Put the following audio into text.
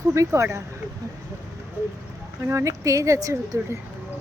খুবই কড়া, মানে অনেক তেজ আছে রোদ্দুরে।